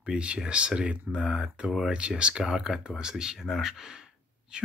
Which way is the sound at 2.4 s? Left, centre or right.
Centre.